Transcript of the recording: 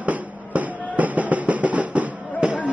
(no speech)